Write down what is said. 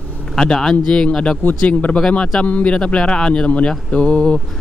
Ada anjing, ada kucing, berbagai macam binatang peliharaan ya teman ya. Tuh.